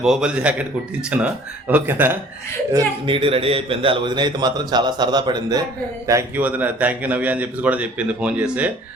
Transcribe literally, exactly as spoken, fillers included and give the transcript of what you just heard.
Baahubali jacket కుట్టించాను, ఓకేనా? నీట్గా ready అయిపోయింది. అలా వదిన అయితే మాత్రం చాలా సరదా పడింది. Thank you వదిన, thank you నవ్య అని చెప్పేసి కూడా చెప్పింది ఫోన్ చేసి.